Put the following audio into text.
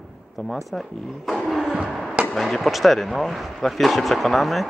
Tomasa i będzie po 4. No, za chwilę się przekonamy.